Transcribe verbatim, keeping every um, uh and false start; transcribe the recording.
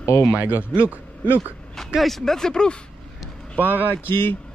Oh my God, look, look. Guys, that's the proof. Πάγα εκεί.